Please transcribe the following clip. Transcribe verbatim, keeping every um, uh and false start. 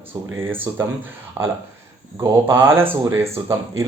సూరేసుతం అలా గోపాల సూరేసుతం.